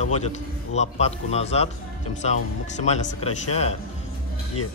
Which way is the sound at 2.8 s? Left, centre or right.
Left.